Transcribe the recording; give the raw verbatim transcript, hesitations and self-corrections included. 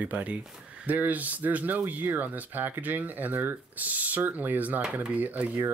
Everybody. There's, there's no year on this packaging, and there certainly is not gonna be a year.